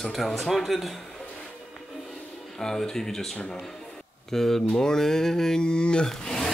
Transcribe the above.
Hotel is haunted. The TV just turned on. Good morning.